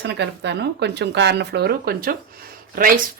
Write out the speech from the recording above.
కలుపుతాను. కొంచెం corn flour, కొంచెం రైస్.